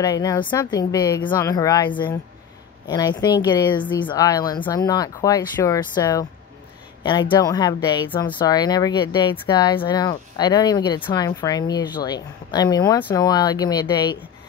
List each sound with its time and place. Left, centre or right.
0.0 s speech: centre